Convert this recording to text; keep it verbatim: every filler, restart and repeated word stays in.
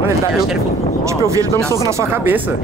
Mano, ele dá, eu, tipo, eu vi ele dando um soco na sua cabeça.